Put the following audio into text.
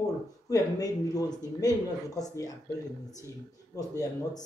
Who have made millions, they made millions because they are building a team, because they are not.